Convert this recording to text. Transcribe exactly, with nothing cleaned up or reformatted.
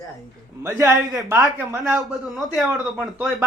મજા આવી ગઈ. બા કે મને આવું બધું નથી આવડતું, પણ તોય બા.